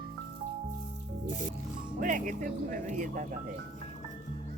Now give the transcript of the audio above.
Urange te iye tata.